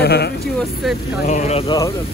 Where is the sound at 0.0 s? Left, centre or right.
Left.